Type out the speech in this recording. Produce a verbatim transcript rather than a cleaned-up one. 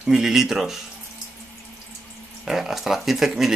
mililitros. ¿Eh? Hasta las quince mililitros.